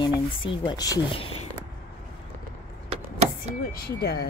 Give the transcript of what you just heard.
In and see what she does.